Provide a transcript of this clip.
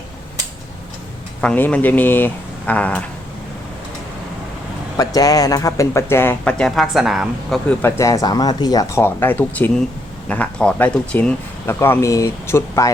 ฝั่งนี้มันจะมี ประแจนะครับเป็นประแจภาคสนามก็คือประแจสามารถที่จะถอดได้ทุกชิ้นนะฮะถอดได้ทุกชิ้น แล้วก็มีชุดปลาย